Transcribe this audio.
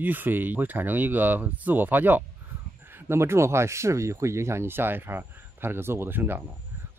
遇水会产生一个自我发酵，那么这种的话势必会影响你下一茬它这个作物的生长的。